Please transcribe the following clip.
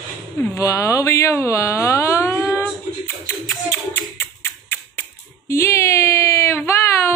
वाह भैया वाह, ये वाह।